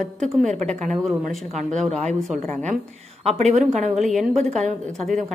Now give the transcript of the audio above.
10க்கும் மேற்பட்ட கனவுகள் ஒரு மனுஷன் காண்பதாக ஒரு ஆய்வு சொல்கிறாங்க. அப்படி வரும் கனவுகளை 80%